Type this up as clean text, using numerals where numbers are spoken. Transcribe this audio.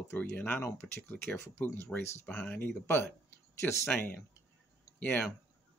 Through you. And I don't particularly care for Putin's racist behind either, but just saying, yeah.